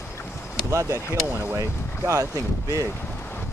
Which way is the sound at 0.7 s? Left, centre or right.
Right.